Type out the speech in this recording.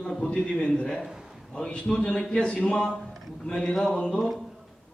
ಕೂತಿದ್ದೀವಿ ಅಂದರೆ ಇಷ್ಟು ಜನಕ್ಕೆ ಸಿನಿಮಾ ಮೇಲಿರೋ ಒಂದು.